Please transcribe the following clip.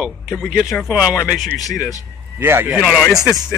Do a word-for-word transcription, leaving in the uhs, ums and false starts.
Can we get your info? I want to make sure you see this. Yeah, yeah. You don't know. It's this.